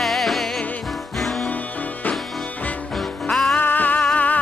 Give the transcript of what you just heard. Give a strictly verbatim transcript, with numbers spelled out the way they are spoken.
I